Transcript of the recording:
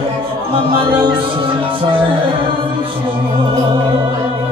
妈妈老师。